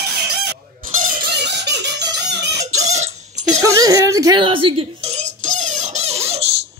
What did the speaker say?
He's coming here to kill us again.